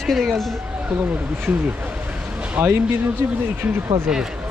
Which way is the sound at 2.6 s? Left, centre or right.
Right.